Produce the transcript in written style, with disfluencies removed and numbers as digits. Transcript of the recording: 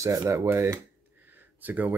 Sat that way. It's a good way.